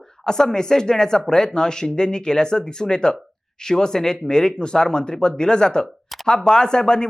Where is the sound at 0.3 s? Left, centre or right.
Centre.